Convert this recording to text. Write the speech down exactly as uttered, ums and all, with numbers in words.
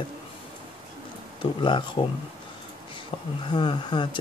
ตุลาคม สองห้าห้าเจ็ด